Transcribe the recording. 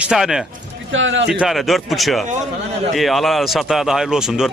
Tane. Bir tane Bir tane 4,5'a. İyi, alana satana da hayırlı olsun. 4.